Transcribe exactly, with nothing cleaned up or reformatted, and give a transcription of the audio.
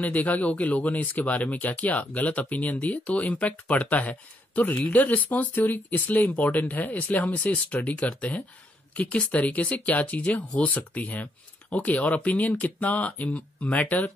देखा कि ओके, लोगों ने इसके बारे में क्या किया, गलत ओपिनियन दिए, तो इम्पैक्ट पड़ता है। तो reader response theory इसलिए इंपॉर्टेंट है, इसलिए हम इसे स्टडी करते हैं कि किस तरीके से क्या चीजें हो सकती हैं। ओके, और ओपिनियन कितना मैटर।